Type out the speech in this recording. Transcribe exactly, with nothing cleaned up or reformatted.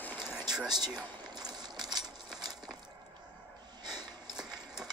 I trust you.